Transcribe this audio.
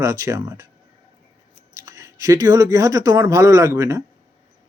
আছে আমার। সেটি হলো কি, হয়তো তোমার ভালো লাগবে না।